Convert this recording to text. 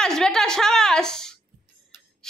বেটা সাবাস।